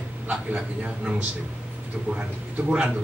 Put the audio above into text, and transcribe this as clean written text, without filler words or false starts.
laki-lakinya non muslim. Itu Quran tuh.